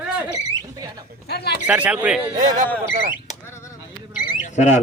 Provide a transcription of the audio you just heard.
Sir, ಸ್ವಲ್ಪ ರೀ. ಸರ.